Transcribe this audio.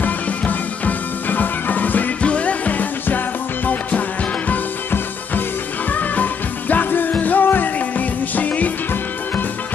So you do the hand jive one more time. Dr. Lauren Indian Chief.